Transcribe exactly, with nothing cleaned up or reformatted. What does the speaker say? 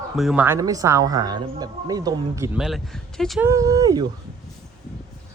มือไม้นะไม่ซาวหานะแบบไม่ดมกลิ่นไม่อะไรเฉยๆอยู่